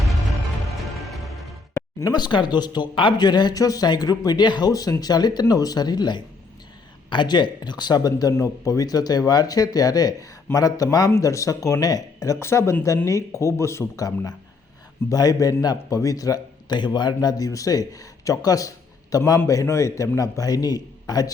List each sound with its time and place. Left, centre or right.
0.7 s music: centre
2.0 s speech: left
7.1 s speech: left
15.1 s speech: left